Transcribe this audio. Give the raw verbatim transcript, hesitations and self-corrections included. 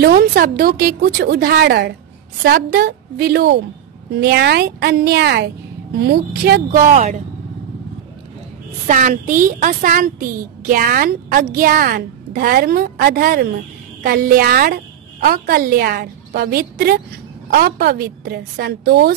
विलोम शब्दों के कुछ उदाहरण। शब्द विलोम: न्याय अन्याय, मुख्य गौण, शांति अशांति, ज्ञान अज्ञान, धर्म अधर्म, कल्याण अकल्याण, पवित्र अपवित्र, संतोष।